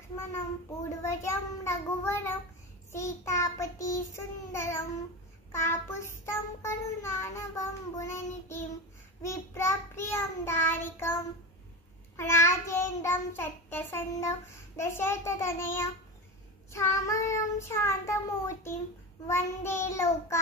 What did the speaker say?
लक्ष्मणं पूर्वजं रघुवरं सीतापतिसुन्दरं काकुत्स्थं करुणार्णवं गुणनिधिं विप्रप्रियं दारिकं राजेन्द्रं सत्यसन्धं दशरथतनयं श्यामलं शान्तमूर्तिं वन्दे लोका.